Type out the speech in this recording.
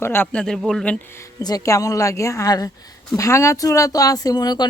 করে আপনাদের বলবেন যে কেমন লাগে। আর ভাঙাচোরা তো আছে, মনে করেন।